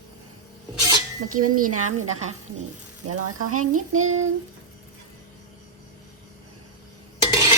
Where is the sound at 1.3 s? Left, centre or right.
Right.